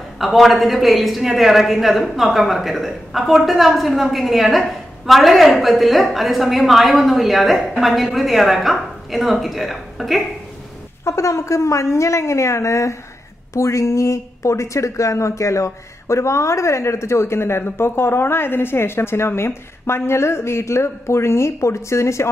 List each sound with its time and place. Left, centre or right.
0.2 s a woman's voice: centre
11.1 s a woman's voice: left